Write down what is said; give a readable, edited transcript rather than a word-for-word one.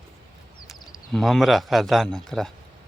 મમરા ખાધા નકરા.